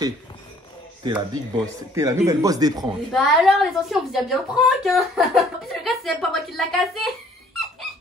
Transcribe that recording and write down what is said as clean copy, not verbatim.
T'es la big boss, t'es la nouvelle boss des pranks. Et bah alors, les anciens, on vous a bien prank, hein. En plus, le gars, c'est pas moi qui l'a cassé.